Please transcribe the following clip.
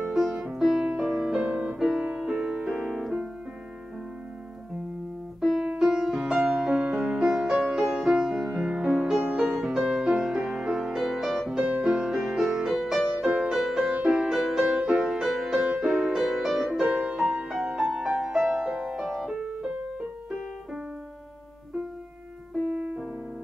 (no speech)